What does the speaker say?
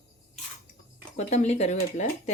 கொத்தமல்லி, கருவேப்பிலை.